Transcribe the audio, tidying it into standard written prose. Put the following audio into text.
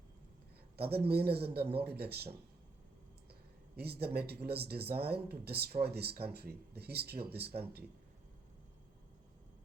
তাদের main agenda not election, is the meticulous design to destroy this country, the history of this country.